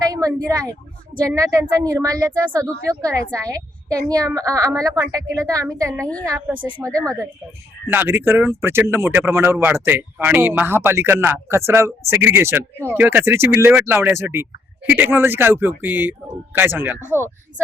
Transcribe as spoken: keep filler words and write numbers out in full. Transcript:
काही मंदिरं आहेत ज्यांना त्यांचा निर्माल्याचा सदुपयोग करायचा आहे, त्यांनी आम- आम्हाला कॉन्टॅक्ट केलं तर आम्ही त्यांनाही या प्रोसेसमध्ये मदत करू. नागरीकरण प्रचंड मोठ्या प्रमाणावर वाढतंय आणि हो. महापालिकांना कचरा सेग्रिगेशन हो. किंवा कचऱ्याची विल्हेवाट लावण्यासाठी ही टेक्नॉलॉजी काय उपयोगी, काय सांगाल? हो.